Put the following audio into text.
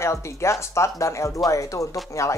L3 start dan L2 yaitu untuk nyalain.